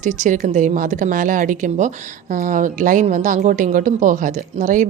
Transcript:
Stitch இருக்குன்னு தெரியுமா, அதுக்கு மேலே அடிக்கும்போது லைன் வந்து அங்கோட்டும் இங்கோட்டும் போகாது. நிறைய.